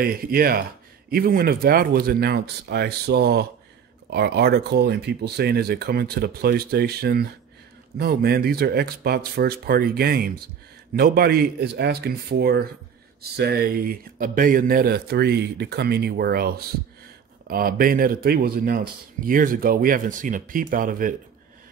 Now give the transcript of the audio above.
Yeah, even when Avowed was announced, I saw our article and people saying, is it coming to the PlayStation? No, man, these are Xbox first party games. Nobody is asking for, say, a Bayonetta 3 to come anywhere else. Bayonetta 3 was announced years ago. We haven't seen a peep out of it.